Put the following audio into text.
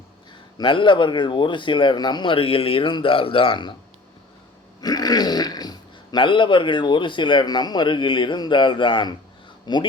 நல்லவர்கள் ஒரு சிலர் நம் அருகில் இருந்தால்தான், நல்லவர்கள் ஒரு சிலர் நம் அருகில் இருந்தால்தான்.